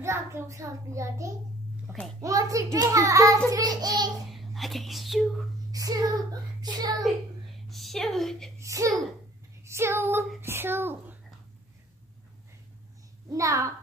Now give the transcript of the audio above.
Okay. 1, 2, 3, 4, 3, 8. Okay, shoo, shoo, shoo, shoo, shoo, shoo, shoo. No.